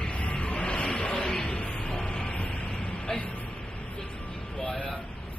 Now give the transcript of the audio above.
哎，就真奇怪啊。